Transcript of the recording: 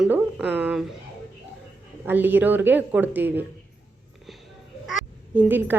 ಅಲ್ಲಿ ಇರೋರಿಗೆ ಕೊಡ್ತೀವಿ. ಹಿಂದಿನ.